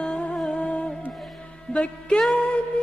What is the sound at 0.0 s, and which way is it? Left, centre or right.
Music, centre.